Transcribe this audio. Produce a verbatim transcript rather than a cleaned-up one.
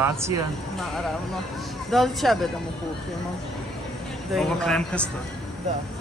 Naravno. Da li ćebe da mu kupimo? Da Ovo ima. Kremkasto. Da.